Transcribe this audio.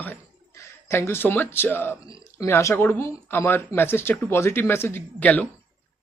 হয়। Thank you so much. আমি আশা করব আমার মেসেজটা একটু পজিটিভ মেসেজ গেল।